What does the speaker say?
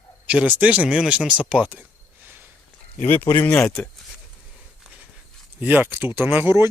Через тиждень ми його почнемо сапати. І ви порівняйте, як тут на городі.